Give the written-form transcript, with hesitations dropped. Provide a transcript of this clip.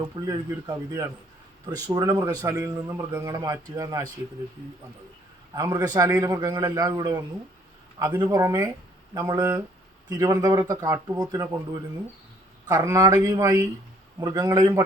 പുള്ളി എഴുതിയൊരു കവിതയാണ് തൃശ്ശൂരിലെ മൃഗശാലയിൽ നിന്ന് മൃഗങ്ങളെ മാറ്റുക എന്ന ആശയത്തിലേക്ക് വന്നത്. ആ മൃഗശാലയിലെ മൃഗങ്ങളെല്ലാം ഇവിടെ വന്നു. അതിനു പുറമെ നമ്മൾ തിരുവനന്തപുരത്തെ കാട്ടുപോത്തിനെ കൊണ്ടുവരുന്നു. കർണാടകയുമായി മൃഗങ്ങളെയും.